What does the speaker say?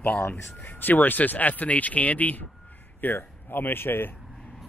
Bongs. See where it says F&H Candy? Here, I'm going to show you.